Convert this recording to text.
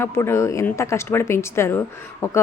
అప్పుడు ఎంత కష్టపడి పెంచుతారు. ఒక.